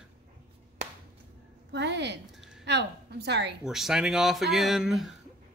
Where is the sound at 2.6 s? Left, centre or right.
Right.